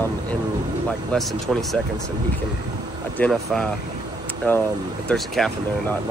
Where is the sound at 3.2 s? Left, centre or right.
Centre.